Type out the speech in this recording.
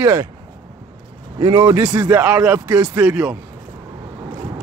Here, you know, this is the RFK Stadium.